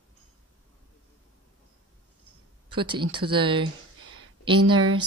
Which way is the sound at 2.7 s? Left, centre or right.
Centre.